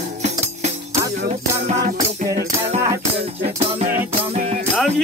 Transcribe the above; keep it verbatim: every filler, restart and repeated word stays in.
আসুকার মাসুকের খেলা চলছে দমে দমে।